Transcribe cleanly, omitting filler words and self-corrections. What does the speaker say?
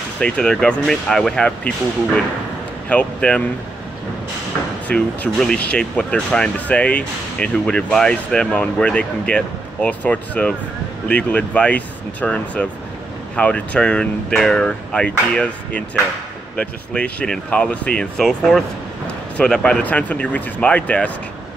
To say to their government, I would have people who would help them to really shape what they're trying to say and who would advise them on where they can get all sorts of legal advice in terms of how to turn their ideas into legislation and policy and so forth, so that by the time something reaches my desk,